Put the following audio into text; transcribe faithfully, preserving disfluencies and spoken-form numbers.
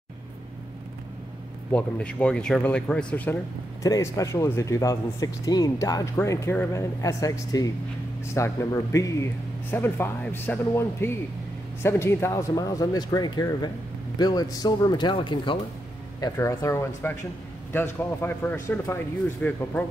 Welcome to Sheboygan Chevrolet Chrysler Center. Today's special is a two thousand sixteen Dodge Grand Caravan S X T, stock number B seven five seven one P. seventeen thousand miles on this Grand Caravan, billet silver metallic in color. After our thorough inspection, it does qualify for our certified used vehicle program.